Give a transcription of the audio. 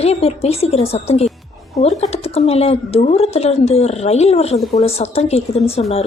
நிறைய பேர் பேசிக்கிற சத்தம் கேட்கு. ஒரு கட்டத்துக்கு மேலே தூரத்துல இருந்து ரயில் வர்றது போல சத்தம் கேட்குதுன்னு சொன்னார்.